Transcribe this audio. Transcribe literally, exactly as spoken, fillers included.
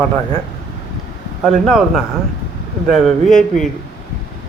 பண்ணுறாங்க. அதில் என்ன ஆகுதுன்னா, இந்த விஐபி.